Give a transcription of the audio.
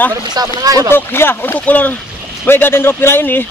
Baru bisa menengah ya, untuk ular Boiga dendrophila ini.